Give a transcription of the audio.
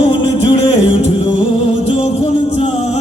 জুড়ে উঠলো যখন।